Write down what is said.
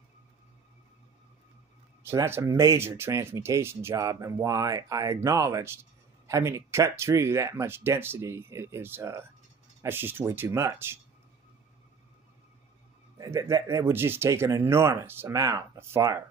So that's a major transmutation job, and why I acknowledged having to cut through that much density is that's just way too much. That would just take an enormous amount of fire.